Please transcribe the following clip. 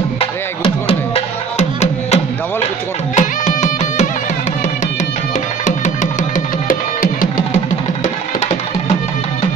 రే గుచ్చుకుంటాయి, గవ్వలు గుచ్చుకుంటాయి.